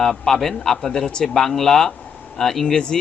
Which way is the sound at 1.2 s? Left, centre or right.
Centre.